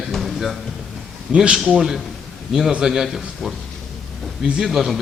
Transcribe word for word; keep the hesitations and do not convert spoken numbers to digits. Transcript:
Нельзя. Ни в школе, ни на занятиях в спорте. Везде должен быть.